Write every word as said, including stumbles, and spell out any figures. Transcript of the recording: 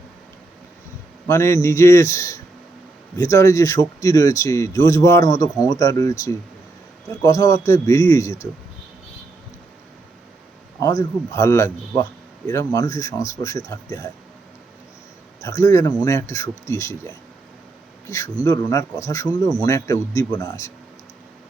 মানে নিজের ভেতরে যে শক্তি রয়েছে, জোজবার মতো ক্ষমতা রয়েছে, তার কথাবার্তায় বেরিয়ে যেত। আমাদের খুব ভাল লাগলো, বাহ, এরম মানুষের সংস্পর্শে থাকতে হয়, থাকলেও যেন মনে একটা শক্তি এসে যায়। কি সুন্দর, ওনার কথা শুনলেও মনে একটা উদ্দীপনা আসে।